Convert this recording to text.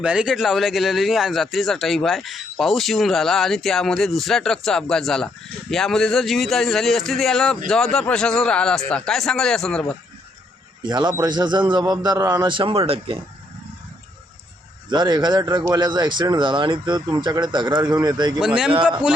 Barricade लावल्या गेलेले नाही आणि रात्रीचा टाईम आहे, पाऊस येऊन राहिला आणि त्यामध्ये दुसऱ्या ट्रकचा अपघात झाला. यामध्ये जर जीवितहानी झाली असती तर याला जबाबदार प्रशासन राहिला असता. काय सांगाल या संदर्भात? ह्याला प्रशासन जबाबदार राहणार 100%. जर एखाद्या ट्रकवाल्याचा ॲक्सिडेंट झाला आणि तो तुमच्याकडे तक्रार घेऊन येत आहे की पण नेमकं पोलीस.